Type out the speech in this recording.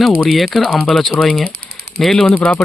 ஒரு ஏக்கர் 50 லட்ச ரூபாய்ங்க. நேரில் வந்து ப்ராப்பர்ட்டி.